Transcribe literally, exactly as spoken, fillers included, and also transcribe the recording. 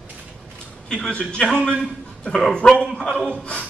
He was a gentleman, a role model.